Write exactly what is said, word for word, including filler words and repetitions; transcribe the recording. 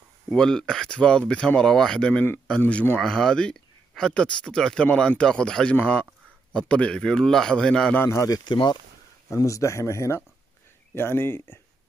والاحتفاظ بثمرة واحدة من المجموعة هذه حتى تستطيع الثمرة أن تأخذ حجمها الطبيعي. نلاحظ هنا الآن هذه الثمار المزدحمة هنا، يعني.